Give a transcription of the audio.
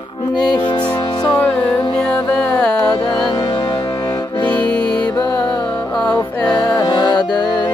Nichts soll mir werden, lieber auf Erden.